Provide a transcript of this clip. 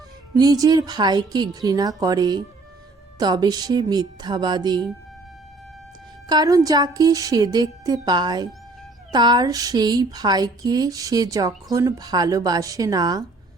নিজের ভাইকে ঘৃণা করে, তবে সে মিথ্যাবাদী। কারণ যাকে সে দেখতে পায়, তার সেই ভাইকে সে যখন ভালোবাসে না,